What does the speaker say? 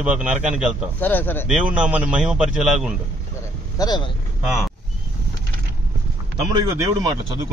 నరకానికి వెళ్తావు. సరే సరే. దేవుడి నామాన్ని మహిమపరిచేలాగా ఉండు. సరే సరే మరి. తమ్ముడు ఇగో దేవుడి మాటలు చదువుకో.